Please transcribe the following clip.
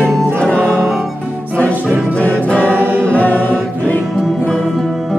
Mitternacht, sein Stimm tät helle klingen.